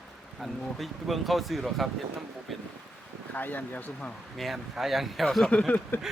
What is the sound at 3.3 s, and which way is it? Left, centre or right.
Speech, left.